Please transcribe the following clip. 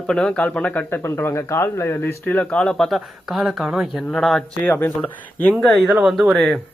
பண்ணுவாங்க, கால் பண்ணால் கட் பண்ணுறாங்க. கால் ஹிஸ்ட்ரியில் காலை பார்த்தா காலை காணோம், என்னடா ஆச்சு அப்படின்னு சொல்லிட்டு எங்கள் இதில் வந்து ஒரு.